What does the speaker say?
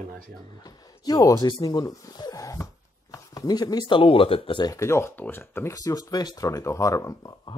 Harvinaisia. Joo, siis niin kuin, mistä luulet, että se ehkä johtuisi? Että miksi just Vestronit on